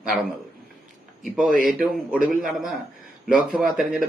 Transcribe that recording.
നടന്നത്. ഇപ്പോൾ ഏറ്റവും ഒടുവിൽ നടന്ന ലോക്സഭാ തെരഞ്ഞെടുപ്പ്.